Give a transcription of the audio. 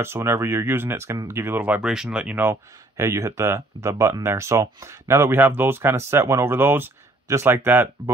So whenever you're using it, it's going to give you a little vibration, let you know, hey, you hit the button there. So now that we have those kind of set, went over those, just like that,